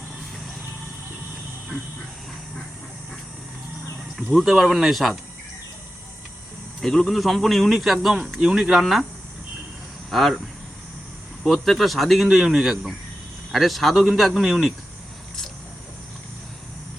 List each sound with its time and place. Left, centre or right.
4.3 s speech: centre
7.0 s speech: centre
8.7 s speech: centre
10.1 s speech: centre
11.5 s speech: centre